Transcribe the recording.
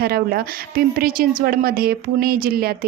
ठरवलं. पिंपरी चिंचवडमध्ये पुणे जिल्ह्यातील.